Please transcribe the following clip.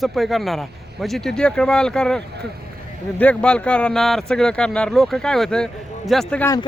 सफाई करणारा म्हणजे ते देखभाल करणार, सगळं करणार. लोक काय होतं, जास्त घाण.